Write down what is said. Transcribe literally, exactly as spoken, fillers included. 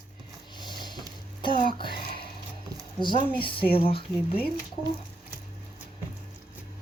Так, замісила хлібинку.